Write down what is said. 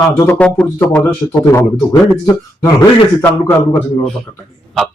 যত কম পরিচিত পাওয়া যায় সে ততই ভালো, কিন্তু হয়ে গেছি, যখন হয়ে গেছি তার লুকাচুরি করার দরকারটা কি?